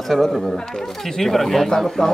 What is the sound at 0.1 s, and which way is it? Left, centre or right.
Speech, centre.